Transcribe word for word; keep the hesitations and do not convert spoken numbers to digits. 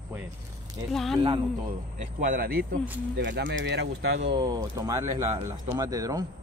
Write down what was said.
Pues es plano, plano todo, es cuadradito. Uh-huh. De verdad me hubiera gustado tomarles la, las tomas de dron.